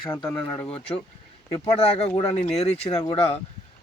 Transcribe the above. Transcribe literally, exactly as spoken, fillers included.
ప్రశాంత్ అన్నని అడగవచ్చు. ఇప్పటిదాకా కూడా నేను ఏరిచ్చినా కూడా.